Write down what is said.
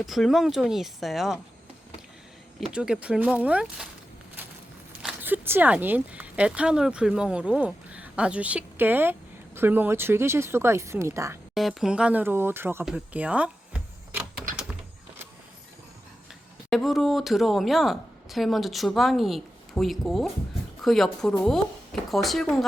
불멍존이 있어요. 이쪽에 불멍은 수치 아닌 에탄올 불멍으로 아주 쉽게 불멍을 즐기실 수가 있습니다. 본관으로 들어가 볼게요. 외부로 들어오면 제일 먼저 주방이 보이고 그 옆으로 거실 공간.